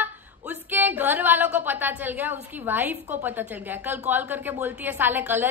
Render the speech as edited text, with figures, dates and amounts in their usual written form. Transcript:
उसके घर वालों को पता चल गया, उसकी वाइफ को पता चल गया। कल कॉल करके बोलती है साले कलर।